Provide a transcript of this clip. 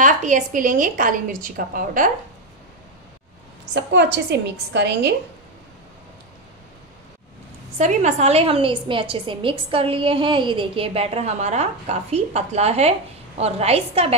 Half TSP लेंगे काली मिर्ची का पाउडर। सबको अच्छे से मिक्स करेंगे। सभी मसाले हमने इसमें अच्छे से मिक्स कर लिए हैं। ये देखिए बैटर हमारा काफ़ी पतला है और राइस का।